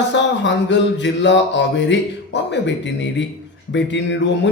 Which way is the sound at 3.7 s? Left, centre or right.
Left.